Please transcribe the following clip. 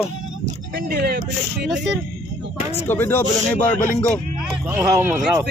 Hindi na yung Ano, sir? Escobedo, Villanueva, Balingo. Mauhaw mo raw.